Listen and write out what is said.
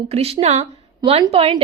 Krishna 1.